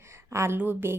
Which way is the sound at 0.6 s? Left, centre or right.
Right.